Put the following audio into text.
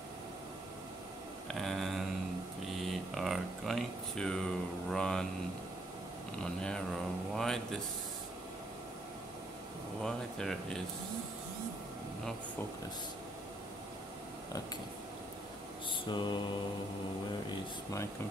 And we are going to run Monero. Why there is no focus? Okay, so where is my computer?